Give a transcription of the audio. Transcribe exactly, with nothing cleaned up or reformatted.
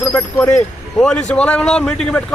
పెట్టుకొని పోలీసు వలయంలో మీటింగ్ పెట్టుకొని.